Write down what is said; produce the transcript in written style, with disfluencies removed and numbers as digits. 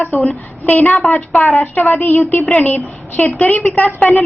असून सेना भाजपा राष्ट्रवादी युती प्रणित शेतकरी विकास पॅनल.